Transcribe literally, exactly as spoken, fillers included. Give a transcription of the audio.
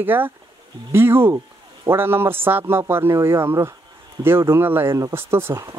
बिगु vada number सातमा पर्ने हो यो हाम्रो देवढुङ्गा। ल हेर्नु कस्तो छ।